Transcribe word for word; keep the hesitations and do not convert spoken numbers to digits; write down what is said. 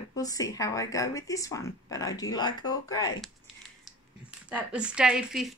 We'll see how I go with this one, but I do like Earl Grey. That was day fifteen.